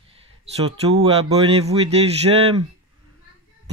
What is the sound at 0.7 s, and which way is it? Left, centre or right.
Speech, centre.